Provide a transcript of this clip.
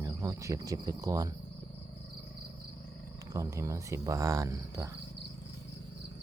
เดี๋ยวเราเก็บไปก่อน ก่อนที่มันสิบานจ้ะ